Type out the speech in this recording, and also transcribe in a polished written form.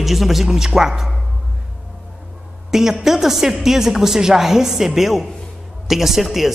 Diz no versículo 24. Tenha tanta certeza que você já recebeu, tenha certeza.